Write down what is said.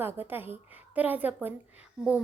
स्वागत आहे. तर आज आपण.